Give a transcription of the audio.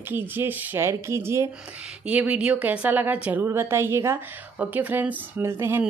कीजिए, शेयर कीजिए। ये वीडियो कैसा लगा ज़रूर बताइएगा। ओके फ्रेंड्स, मिलते हैं।